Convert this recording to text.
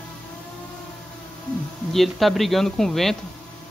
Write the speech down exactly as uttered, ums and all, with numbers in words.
E ele tá brigando com o vento.